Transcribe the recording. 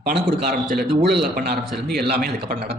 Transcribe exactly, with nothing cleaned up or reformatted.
பணம் கொடுக்க ஆரம்பிச்சதுலேருந்து, ஊழல் பண்ண ஆரம்பிச்சதுலேருந்து எல்லாமே அதுக்கப்புறம் நடந்தது.